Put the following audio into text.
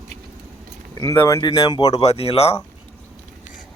இந்த வண்டி name board பார்த்தீங்களா?